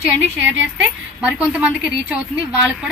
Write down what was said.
చేయండి. షేర్ చేస్తే మరికొంతమందికి రీచ్ అవుతుంది, వాళ్ళకి కూడా.